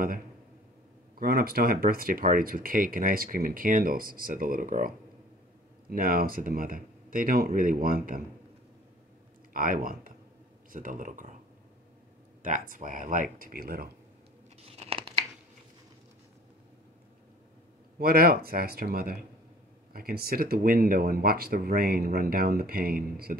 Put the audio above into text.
Mother. Grown-ups don't have birthday parties with cake and ice cream and candles, said the little girl. No, said the mother. They don't really want them. I want them, said the little girl. That's why I like to be little. What else? Asked her mother. I can sit at the window and watch the rain run down the pane, said